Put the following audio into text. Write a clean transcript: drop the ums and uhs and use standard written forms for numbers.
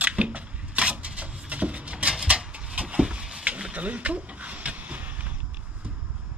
A little.